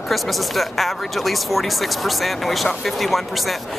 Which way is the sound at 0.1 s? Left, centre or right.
Centre.